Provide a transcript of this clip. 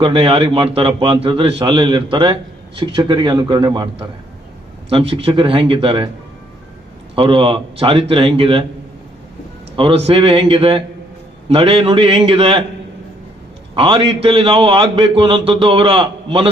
ಅನುಕರಣೆ ಯಾರಿಗೆ ಮಾಡ್ತಾರಪ್ಪ ಅಂತ ಹೇಳಿದ್ರೆ ಶಾಲೆಯಲ್ಲಿ ಇರ್ತಾರೆ, ಶಿಕ್ಷಕರಿಗೆ ಅನುಕರಣೆ ಮಾಡ್ತಾರೆ. ನಮ್ಮ ಶಿಕ್ಷಕರು ಹೆಂಗಿದ್ದಾರೆ, ಅವರ ಚಾರಿತ್ರ್ಯ ಹೆಂಗಿದೆ, ಅವರ ಸೇವೆ ಹೆಂಗಿದೆ, ನಡೆ ನುಡಿ ಹೆಂಗಿದೆ, ಆ ರೀತಿಯಲ್ಲಿ ನಾವು ಆಗಬೇಕು ಅನ್ನೋಂಥದ್ದು ಅವರ ಮನಸ್ಸು.